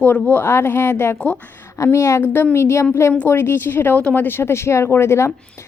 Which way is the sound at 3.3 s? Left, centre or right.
Left.